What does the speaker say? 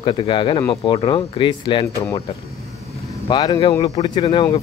நோக்கத்துக்காக நம்ம போடுறோம் Greece land promoter. பாருங்கள், உங்களுக்கு பிடிச்சிருந்தா உங்கள்.